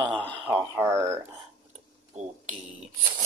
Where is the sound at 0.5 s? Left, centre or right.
Centre.